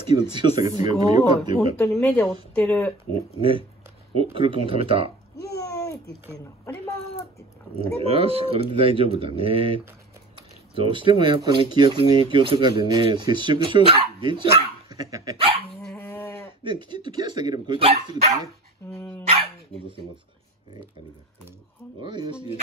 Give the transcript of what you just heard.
キの強さが違うからよかったよかった。本当に目で追ってる。お、ね。お、黒くも食べた。イエーイって言ってるの。俺もーって言ってる。うん、よし、これで大丈夫だね。どうしてもやっぱね、気圧の影響とかでね、摂食障害って出ちゃう。ね。で、きちっとケアしてあげればこういう感じですぐね、戻せますから。はい、ありがとう。あ、よしよし。